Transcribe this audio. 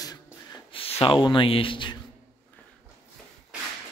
Сауна есть.